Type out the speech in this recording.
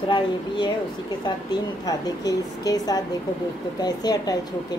दूसरा ये भी है, उसी के साथ तीन था। देखिए इसके साथ देखो दोस्तों कैसे अटैच होके।